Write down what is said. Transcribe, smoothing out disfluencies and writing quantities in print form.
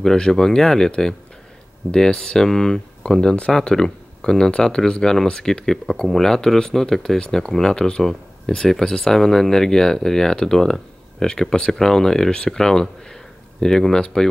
Graži bangelė, tai dėsim kondensatorių. Kondensatorius galima sakyt kaip akumuliatorius, nu tik tai jis ne akumuliatorius, o jisai pasisavina energiją ir ją atiduoda. Reiškia pasikrauna ir išsikrauna. Ir jeigu mes.